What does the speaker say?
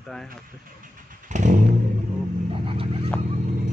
दाएं हाथ पे।